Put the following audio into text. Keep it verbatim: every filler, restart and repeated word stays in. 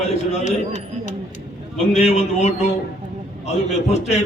Election ಅಲ್ಲಿ ಒಂದೇ ಒಂದು ಓಟು, ಅದು ಫಸ್ಟೇ.